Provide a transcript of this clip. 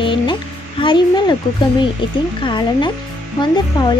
පේන්න හරිම ලොකුකමින්. ඉතින් කාලා නම් හොඳ පවුලේ.